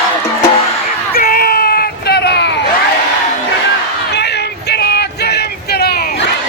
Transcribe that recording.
धिक्कार नारा! कायम करा, कायम करा.